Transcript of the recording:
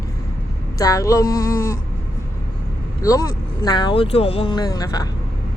จากลมหนาวช่วงวงหนึ่งนะคะ